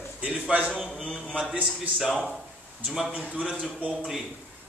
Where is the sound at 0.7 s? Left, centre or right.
Centre.